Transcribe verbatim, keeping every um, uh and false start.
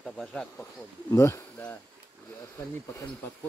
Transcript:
Это вожак, походу. Да? Да. Остальные пока не подходят.